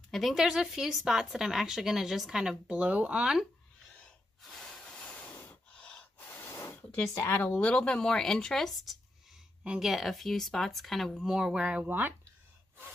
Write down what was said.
I think there's a few spots that I'm actually going to just kind of blow on, just to add a little bit more interest and get a few spots kind of more where I want.